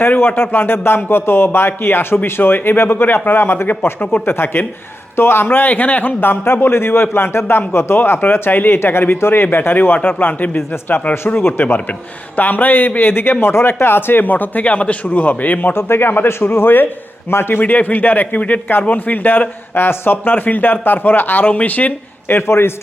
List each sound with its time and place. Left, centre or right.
0.2 s speech: left
8.8 s speech: left
13.4 s speech: left
15.7 s speech: left
17.6 s speech: left
22.3 s a man's voice: left